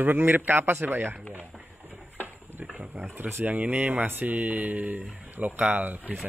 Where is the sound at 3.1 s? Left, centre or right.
Right.